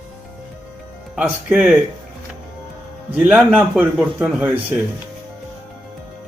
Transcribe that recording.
আজকে জেলার নাম পরিবর্তন হয়েছে।